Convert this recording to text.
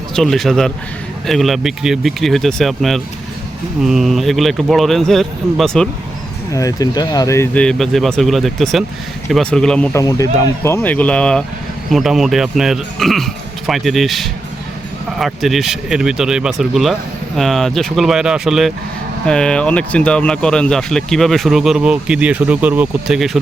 40,000 এগুলা বিক্রি বিক্রি হইতেছে আপনার। এগুলো একটু বড় রেঞ্জের বাছুর এই তিনটা। আর এই যে যে বাছুরগুলো দেখতেছেন, এই বাছুরগুলো মোটামুটি দাম কম। এগুলা মোটামুটি আপনার 35, 38 এর ভিতরে এই বাছুরগুলা। যে সকল ভাইরা আসলে অনেক চিন্তা ভাবনা করেন যে আসলে কিভাবে শুরু করব, কি দিয়ে শুরু করব, কোত্থেকে শুরু।